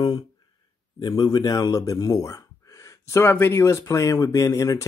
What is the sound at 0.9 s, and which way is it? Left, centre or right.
Speech, left.